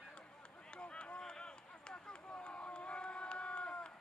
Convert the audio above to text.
Let's go, Clark!